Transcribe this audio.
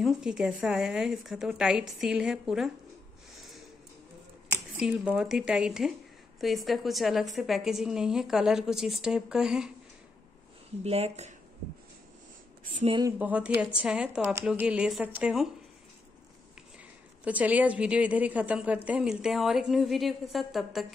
हूँ कि कैसा आया है। इसका तो टाइट सील है, पूरा सील बहुत ही टाइट है, तो इसका कुछ अलग से पैकेजिंग नहीं है। कलर कुछ इस टाइप का है, ब्लैक, स्मेल बहुत ही अच्छा है, तो आप लोग ये ले सकते हो। तो चलिए आज वीडियो इधर ही ख़त्म करते हैं, मिलते हैं और एक न्यू वीडियो के साथ, तब तक।